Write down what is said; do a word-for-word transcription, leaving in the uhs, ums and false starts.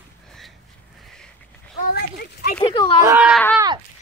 Well, I took a lot of.